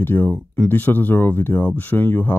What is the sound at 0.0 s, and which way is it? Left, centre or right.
Speech, left.